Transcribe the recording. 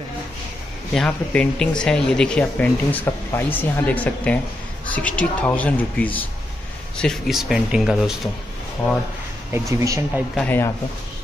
यहाँ पर पेंटिंग्स है, ये देखिए आप पेंटिंग्स का प्राइस यहाँ देख सकते हैं 60,000 रुपीज़ सिर्फ इस पेंटिंग का दोस्तों। और एग्जीबिशन टाइप का है यहाँ पर।